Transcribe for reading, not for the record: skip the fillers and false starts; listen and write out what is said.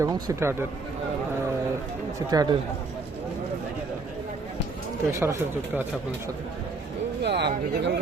এবং সিটিহাটের থেকে সরাসরি যুক্ত আছে আপনাদের সাথে।